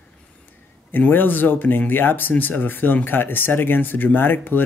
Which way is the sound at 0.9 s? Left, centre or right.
Left.